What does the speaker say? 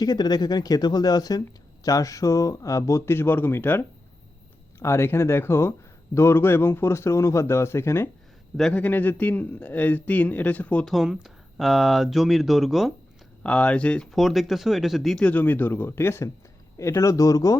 সেক্ষেত্রে দেখো এখানে ক্ষেত্রফল দেওয়া আছে 432 বর্গমিটার। আর এখানে দেখো দৈর্ঘ্য এবং প্রস্থের অনুপাত দেওয়া আছে। এখানে দেখো এখানে যে 3 এটা হচ্ছে প্রথম জমির দৈর্ঘ্য, আর যে 4 দেখতেছো এটা হচ্ছে দ্বিতীয় জমির দৈর্ঘ্য, ঠিক আছে? এটা হলো দৈর্ঘ্য।